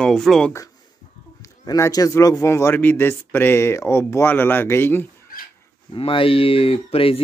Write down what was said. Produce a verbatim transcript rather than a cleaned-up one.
Nou vlog. În acest vlog vom vorbi despre o boală la găini, mai prezis.